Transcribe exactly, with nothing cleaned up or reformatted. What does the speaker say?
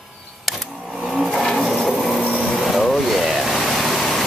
Oh yeah.